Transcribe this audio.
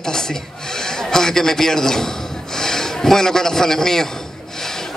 Así. Ah, que me pierdo. Bueno, corazones míos.